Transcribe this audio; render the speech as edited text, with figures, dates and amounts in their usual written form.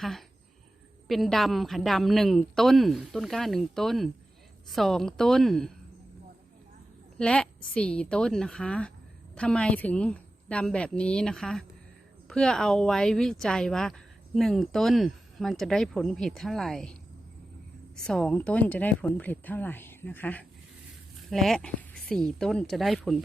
ค่ะ เป็นดำค่ะดำหนึ่งต้น ต้นกล้าหนึ่งต้น สองต้น และสี่ต้นนะคะทำไมถึงดำแบบนี้นะคะ เพื่อเอาไว้วิจัยว่าหนึ่งต้นมันจะได้ผลผลิตเท่าไหร่ สองต้นจะได้ผลผลิตเท่าไหร่นะคะ และสี่ต้นจะได้ผล